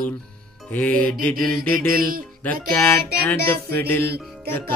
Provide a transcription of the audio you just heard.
Hey diddle diddle, the cat and the fiddle, the